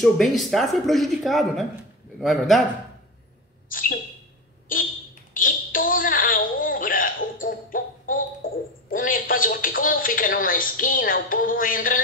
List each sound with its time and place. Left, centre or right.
0.0 s speech: centre
3.7 s speech: left
5.3 s a sound: left
8.9 s speech: left